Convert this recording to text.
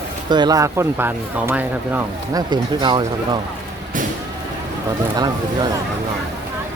เตยลาคนปั่นเขาไม้ครับพี่น้องนั่งเต็มคือเก่าอยู่ครับพี่น้อง ตอนนี้กำลังคือที่ออกครับพี่น้อง